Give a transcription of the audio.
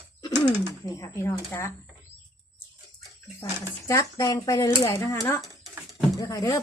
นี่ค่ะพี่น้องจ้า ฝากจัดแตงไปเรื่อยๆนะคะเนาะ เด้อค่ะเด้อ